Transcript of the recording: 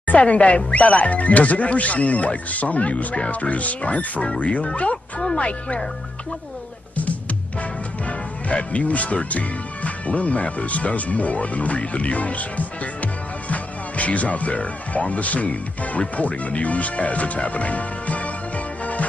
7, babe. Bye-bye. Does it ever seem like some newscasters aren't for real? Don't pull my hair. Can I have a little lip? At News 13, Lynn Mathis does more than read the news. She's out there, on the scene, reporting the news as it's happening.